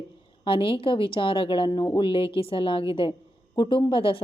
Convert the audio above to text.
ಅನೇಕ ವಿಚಾರಗಳನ್ನು ಉಲ್ಲೇಖಿಸಲಾಗಿದೆ. ಕುಟುಂಬದ.